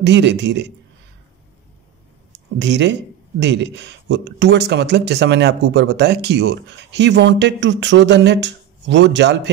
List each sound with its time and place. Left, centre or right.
0.0 s speech: right
2.3 s speech: right